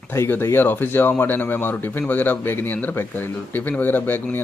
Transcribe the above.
થઈ ગયો તૈયાર ઓફિસ જવા માટે અને મેં મારું ટિફિન વગેરે બેગની અંદર પેક કરી લીધું. ટિફિન વગેરે બેગની.